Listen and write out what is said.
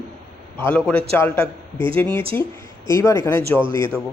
ভালো করে চালটা ভেজে নিয়েছি। এইবার এখানে জল দিয়ে দেবো।